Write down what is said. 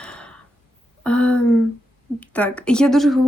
Так, я дуже.